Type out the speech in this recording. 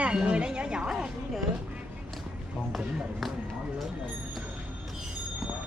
Người đó nhỏ nhỏ thôi cũng được. Con chỉnh này nó nhỏ lớn này.